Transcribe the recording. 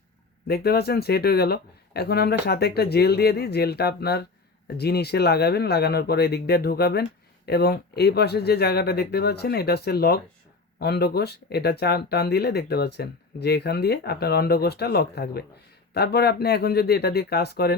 দেখতে পাচ্ছেন সেট হয়ে গেল। এখন আমরা সাথে একটা জেল দিয়ে দিই। জেলটা আপনার জিনিসে লাগাবেন, লাগানোর পরে এদিক দিয়ে ঢুকাবেন এবং এই পাশে যে জায়গাটা দেখতে পাচ্ছেন এটা হচ্ছে লক অন্ডকোষ। এটা টান দিলে দেখতে পাচ্ছেন যে এখান দিয়ে আপনার অন্ডকোষটা লক থাকবে। তারপরে আপনি এখন যদি এটা দিয়ে কাজ করেন।